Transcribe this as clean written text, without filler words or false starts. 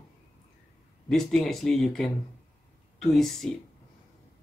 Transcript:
This thing actually you can twist it.